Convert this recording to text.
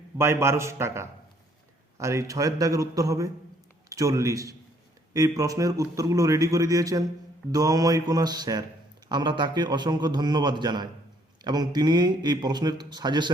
By 1200 টাকা। আর এই ছয়ের দাগের উত্তর হবে 40। এই প্রশ্নের উত্তরগুলো রেডি করে দিয়েছেন দোয়াময় কোনাস স্যার। আমরা তাকে অসংখ্য ধন্যবাদ জানাই এবং তিনি এই প্রশ্নের সাজেশন।